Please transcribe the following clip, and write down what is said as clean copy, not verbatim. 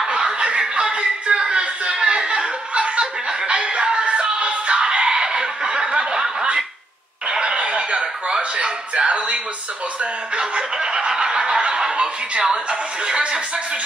How can you fucking do this to me? I never saw this coming! I mean, he got a crush and Natalie was supposed to happen. I'm low-key jealous. You guys have sex with